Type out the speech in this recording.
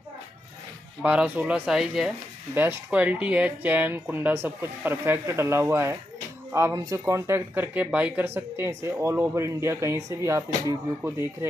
12-16 size है, best quality है, चैन कुंडा सब कुछ परफेक्ट डला हुआ है। आप हमसे कांटेक्ट करके बाई कर सकते हैं इसे। ऑल ओवर इंडिया कहीं से भी आप इस वीडियो को देख रहे।